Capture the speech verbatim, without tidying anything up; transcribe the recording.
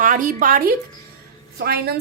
পারিবারিক ফাইন্যান্স।